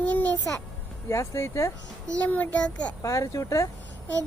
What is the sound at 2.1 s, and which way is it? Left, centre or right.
Speech, left.